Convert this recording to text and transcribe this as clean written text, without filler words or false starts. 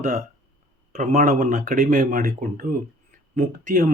ಪ್ರಮಾಣವನ್ನು ಕಡಿಮೆ ಮಾಡಿಕೊಂಡು ಮುಕ್ತಿಯ.